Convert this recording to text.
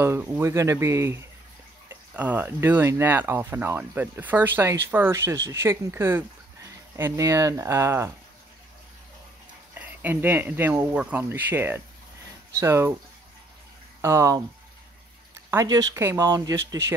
We're going to be doing that off and on. But the first things first is the chicken coop, and then we'll work on the shed. So I just came on just to show.